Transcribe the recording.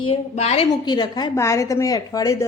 બારે મૂકી રખાય. બારે તમે અઠવાડિયે.